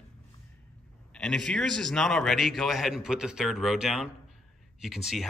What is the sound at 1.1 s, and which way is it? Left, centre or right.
A man's voice, centre.